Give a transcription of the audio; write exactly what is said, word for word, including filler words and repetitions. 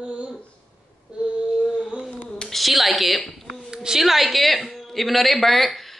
She like it. She like it, even though they burnt.